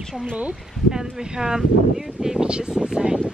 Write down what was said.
Omloop. En we gaan nu eventjes zijn.